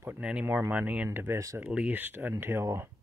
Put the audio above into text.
Putting any more money into this, at least until